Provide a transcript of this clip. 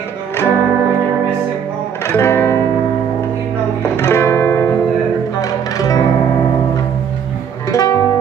The road when you're missing home. Only know you love her when you let her go.